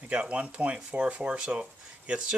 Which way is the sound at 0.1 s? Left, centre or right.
Right.